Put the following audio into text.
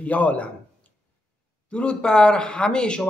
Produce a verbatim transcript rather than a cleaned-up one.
خیالم. درود بر همه شما.